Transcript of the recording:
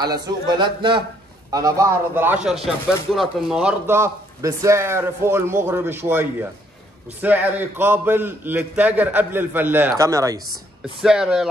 على سوق بلدنا. أنا بعرض العشر شابات دولت النهارده بسعر فوق المغرب شوية، وسعر قابل للتاجر قبل الفلاح. كم يا ريس؟ السعر.